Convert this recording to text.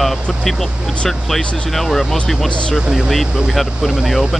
Put people in certain places, you know, where most people want to surf in the elite, but we had to put them in the open.